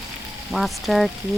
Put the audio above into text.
মাছটা কি।